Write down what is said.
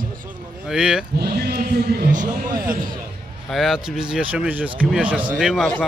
İyi. Hayatı biz yaşamayacağız. Kim yaşasın değil mi Aslan?